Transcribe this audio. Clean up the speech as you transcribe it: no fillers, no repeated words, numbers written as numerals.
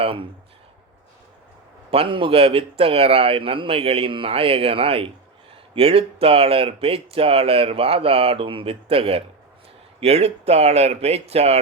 பன்முக வித்தகராய் நன்மைகளின் நாயகனாய் எழுத்தாளர் பேச்சாளர் வாதாடும் வித்தகர். எழுத்தாளர் பேச்சாளர்.